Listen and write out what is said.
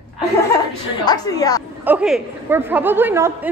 Actually, yeah. Okay, we're probably not in.